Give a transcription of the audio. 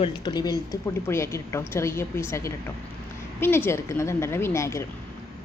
വെളുത്തുള്ളി വലുത് പൊടി പൊടിയാക്കി ഇട്ടോ, ചെറിയ പീസാക്കി ഇട്ടോ. പിന്നെ ചേർക്കുന്നത് ഉണ്ടല്ലോ വിനാഗിരി.